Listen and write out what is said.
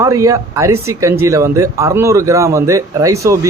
ஆறிய அரிசி கஞ்சியில வந்து 600 கிராம் வந்து ரைசோபியம்.